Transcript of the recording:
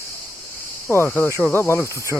O arkadaş orada balık tutuyor.